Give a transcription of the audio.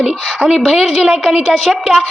आणि बहिर्जी नाईकांनी त्या शेपट्या.